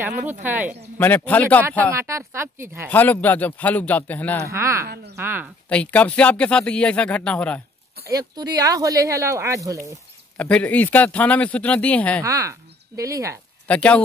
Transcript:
अमरूद है, माने फल का टमाटर सब चीज है। फल उपजाते हैं ना। हाँ हाँ। तो कब से आपके साथ ये ऐसा घटना हो रहा है? एक तुरी आ होले है, आज होले। तो फिर इसका थाना में सूचना दिए हैं? हाँ, दिली है। तो क्या हुआ?